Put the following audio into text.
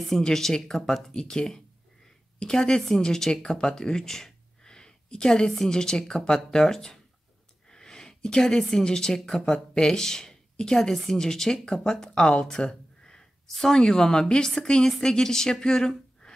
Zincir çek, kapat 2. 2 adet zincir çek, kapat 3. 2 adet zincir çek, kapat 4. 2 adet zincir çek, kapat 5. 2 adet zincir çek, kapat 6. Son yuvama bir sık iğnesiyle giriş yapıyorum.